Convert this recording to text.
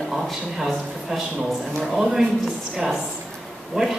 Auction house professionals, and we're all going to discuss what